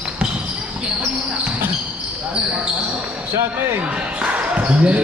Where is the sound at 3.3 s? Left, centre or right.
Right.